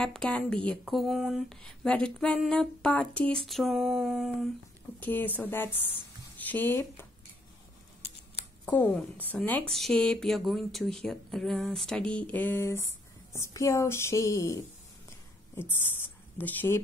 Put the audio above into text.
Can be a cone, wear it when a party's thrown. Okay, so that's shape cone. So next shape you're going to study is sphere shape. It's the shape.